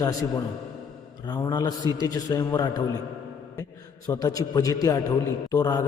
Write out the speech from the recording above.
दासी बनव. रावणाला सीतेचे स्वयंवर आठवले, स्वतःची फजिती आठवली. तो रागा.